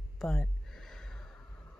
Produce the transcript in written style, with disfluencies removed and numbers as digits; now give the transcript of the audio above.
But